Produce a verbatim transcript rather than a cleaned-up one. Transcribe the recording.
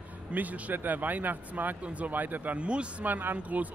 Michelstädter Weihnachtsmarkt und so weiter, dann muss man an Groß